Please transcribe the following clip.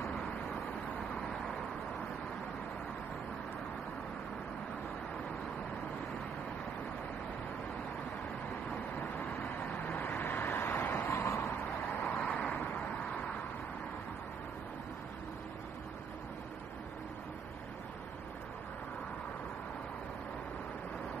(no speech)